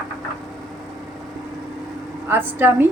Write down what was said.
আঁচটা আমি